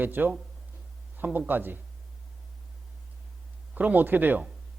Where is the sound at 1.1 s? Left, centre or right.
Right.